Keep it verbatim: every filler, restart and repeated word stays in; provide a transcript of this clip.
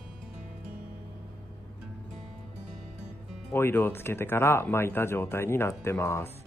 オイルをつけてから巻いた状態になってます。